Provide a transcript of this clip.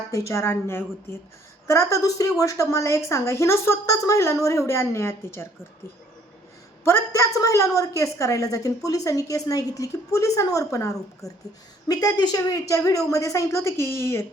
अत्याचार अन्याय होते. तर आता दुसरी गोष्ट मला एक सांगा, हिनं स्वतःच महिलांवर एवढे अन्याय अत्याचार करते, परत त्याच महिलांवर केस करायला जाते आणि पोलिसांनी केस नाही घेतली की पोलिसांवर पण आरोप करते. मी त्या दिवशी व्हिडिओमध्ये सांगितलं होतं की.